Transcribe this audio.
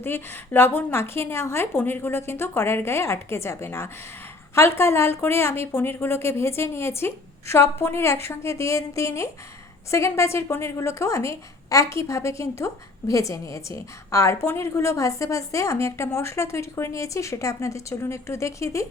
যদি লবণ মাখিয়ে নেওয়া হয় পনিরগুলো কিন্তু কড়ার গায়ে আটকে যাবে না। হালকা লাল করে আমি পনিরগুলোকে ভেজে নিয়েছি। সব পনির একসঙ্গে দিয়ে দিইনি, সেকেন্ড ব্যাচের পনিরগুলোকেও আমি একইভাবে কিন্তু ভেজে নিয়েছি। আর পনিরগুলো ভাজতে ভাজতে আমি একটা মশলা তৈরি করে নিয়েছি, সেটা আপনাদের চলুন একটু দেখিয়ে দিই।